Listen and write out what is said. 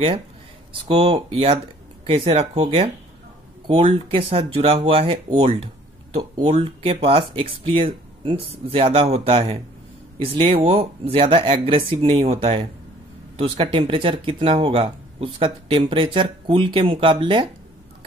इसको याद कैसे रखोगे? कोल्ड के साथ जुड़ा हुआ है ओल्ड, तो ओल्ड के पास एक्सपीरियंस ज्यादा होता है, इसलिए वो ज्यादा एग्रेसिव नहीं होता है। तो उसका टेम्परेचर कितना होगा? उसका टेम्परेचर कूल के मुकाबले।